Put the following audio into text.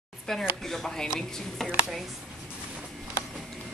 It's better if you go behind me because you can see her face.